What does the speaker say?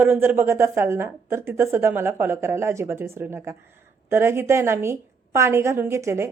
वरून जर बघत असाल ना तर तिथं सुद्धा मला फॉलो करायला अजिबात विसरू नका. तर इथं आहे ना मी पाणी घालून घेतलेले.